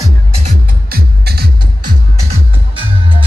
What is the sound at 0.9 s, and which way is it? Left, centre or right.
Music, right.